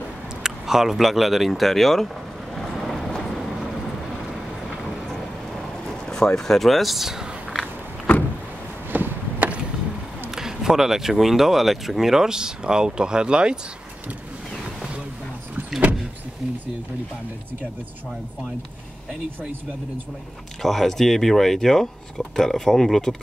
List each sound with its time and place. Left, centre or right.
0.4 s speech: centre
2.5 s vehicle: centre
5.9 s speech: centre
8.9 s a sound: right
10.3 s speech: centre
20.6 s speech: centre